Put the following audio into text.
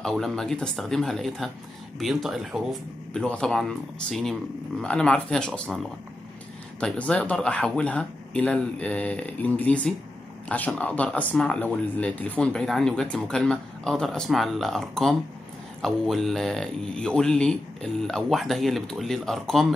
أو لما جيت استخدمها لقيتها بينطق الحروف بلغة طبعا صيني أنا ما عرفتهاش أصلا لغة. طيب إزاي أقدر احولها إلى الإنجليزي عشان أقدر اسمع لو التليفون بعيد عني وجات لي مكالمة، أقدر اسمع الأرقام أو يقول لي، أو واحدة هي اللي بتقول لي الأرقام.